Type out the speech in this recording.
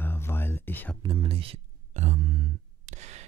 Weil ich habe nämlich